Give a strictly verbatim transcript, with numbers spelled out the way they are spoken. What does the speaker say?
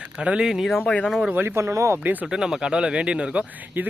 கடவுளே நீ தான்ப்பா எதான ஒரு வழி பண்ணணும் அப்படின்னு சொல்லிட்டு நம்ம கடவுளை வேண்டின்னு இருக்கோம். இது.